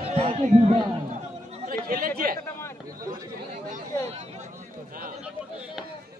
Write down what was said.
খেলেছে।